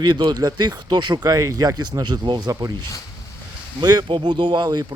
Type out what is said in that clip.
Відео для тих, хто шукає якісне житло в Запоріжжі. Ми побудували і